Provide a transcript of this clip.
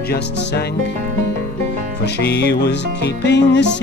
Just sank, for she was keeping a